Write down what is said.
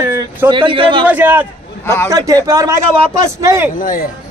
स्वतंत्र दिवस आहे आज. फक्त ठेप्यावर मागा, वापस नाही.